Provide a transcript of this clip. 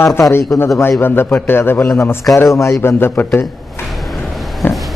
വാർത്ത അറിയിക്കുന്നതുമായി ബന്ധപ്പെട്ട്, അതേപോലെ നമസ്കാരവുമായി ബന്ധപ്പെട്ട്.